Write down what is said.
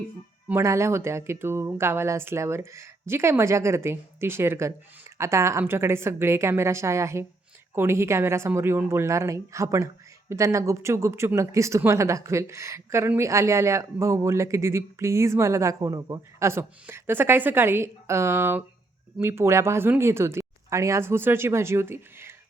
म्हणाल्या होत्या की तू गावाला असल्यावर जी काही मजा करते ती शेअर कर. आता आमच्याकडे सगळे कॅमेरा शाय आहे, कोणीही कॅमेरासमोर येऊन बोलणार नाही. हा पण मी त्यांना गुपचूप गुपचूप नक्कीच तुम्हाला दाखवेल, कारण मी आल्या आल्या भाऊ बोलला की दीदी प्लीज मला दाखवू नको. असो, तर सकाळी सकाळी मी पोळ्या भाजून घेत होती आणि आज हुसळची भाजी होती.